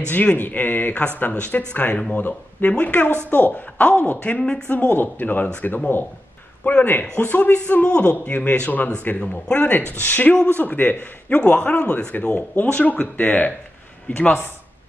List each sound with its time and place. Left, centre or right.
0.1 s speech: left
4.4 s speech: centre
4.6 s a man's voice: left